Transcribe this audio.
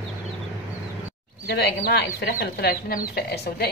ده بقى يا جماعة الفراخ اللي طلعت لنا من الفقاسه، وده.